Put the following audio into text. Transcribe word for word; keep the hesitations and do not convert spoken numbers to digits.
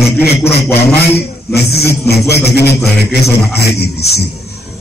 Tunapiga kura kwa amani na sisi tunafuata vile tutaelekezwa na I E B C.